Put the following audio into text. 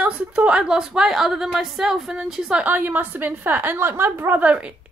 Else had thought I'd lost weight other than myself, and then she's like, oh, you must have been fat. And like, my brother